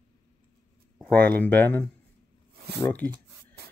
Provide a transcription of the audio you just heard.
Rylan Bannon, rookie.